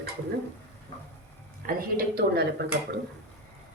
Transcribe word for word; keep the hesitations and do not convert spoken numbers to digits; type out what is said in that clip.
పెట్టుకుందాం. అది హీట్ ఎక్కుతూ ఉండాలి ఎప్పటికప్పుడు.